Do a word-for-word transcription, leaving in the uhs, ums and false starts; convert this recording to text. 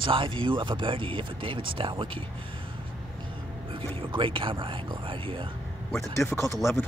Eye view of a birdie here for David Stawicki. We've given you a great camera angle right here. We're at the difficult eleventh.